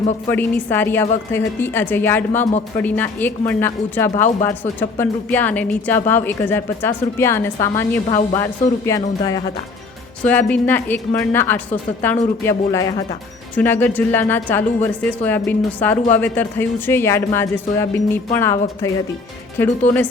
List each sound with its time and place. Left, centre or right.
0.3 s a woman's voice: centre
2.4 s speech: left
2.7 s a woman's voice: centre